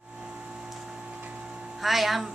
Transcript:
Hi, I'm